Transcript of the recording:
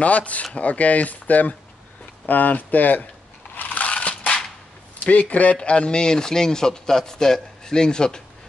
Nuts against them, and the big red and mean slingshot, that's the slingshot.